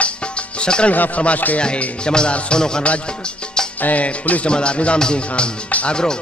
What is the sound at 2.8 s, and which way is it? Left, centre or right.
Music, left.